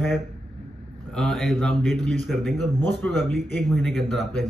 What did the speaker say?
है exam date release कर देंगे और मोस्ट प्रोबेबली एक महीने के अंदर आपका।